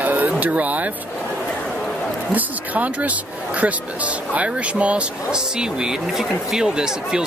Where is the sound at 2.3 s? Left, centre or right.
Right.